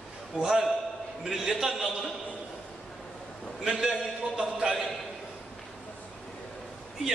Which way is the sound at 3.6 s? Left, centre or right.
Centre.